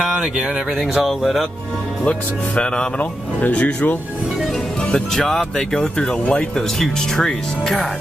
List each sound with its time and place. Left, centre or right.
0.1 s speech: centre
0.7 s a sound: centre
2.0 s speech: centre
3.0 s speech: left
5.1 s speech: centre
5.9 s speech: centre